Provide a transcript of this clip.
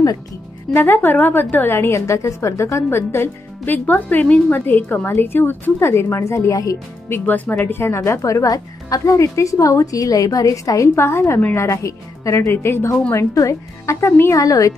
नक्की. नव्या पर्वाबद्दल आणि यंदाच्या स्पर्धकांबद्दल बिग बॉस प्रेमींमध्ये कमालीची उत्सुकता निर्माण झाली आहे. बिग बॉस मराठीच्या नव्या पर्वात आपल्या रितेश भाऊची लयभारी स्टाईल पाहायला मिळणार आहे. कारण रितेश भाऊ म्हणतोय, आता मी आलोय.